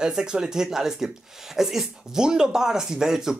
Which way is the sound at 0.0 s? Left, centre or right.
Centre.